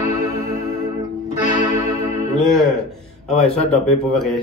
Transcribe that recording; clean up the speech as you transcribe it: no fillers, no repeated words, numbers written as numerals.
Awa swa do pe po va ke.